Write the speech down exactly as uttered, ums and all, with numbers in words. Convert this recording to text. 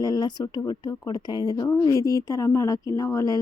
ಸುಟ್ಟುಬಿಟ್ಟು ಕೊಡ್ತಾಯಿದ್ರು. ಇದು ಈ ಥರ ಮಾಡೋಕ್ಕಿಂತ ಒಲೆಯಲ್ಲಿ.